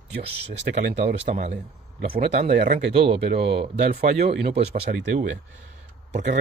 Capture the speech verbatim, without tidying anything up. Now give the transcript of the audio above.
Dios, este calentador está mal, ¿eh? La furgoneta anda y arranca y todo, pero da el fallo y no puedes pasar I T V. Porque es